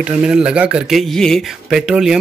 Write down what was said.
Terminal लगा करके ये पेट्रोलियम।